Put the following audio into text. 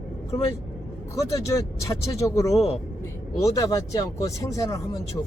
그러면 그것도 저 자체적으로 네. 오다 받지 않고 생산을 하면 좋.